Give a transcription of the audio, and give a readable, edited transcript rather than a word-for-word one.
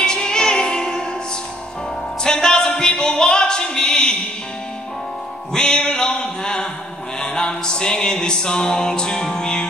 Ages, 10,000 people watching me. We're alone now, and I'm singing this song to you.